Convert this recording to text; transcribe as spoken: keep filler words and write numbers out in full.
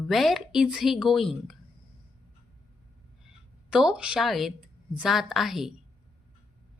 Where is he going? तो शाळेत जात आहे.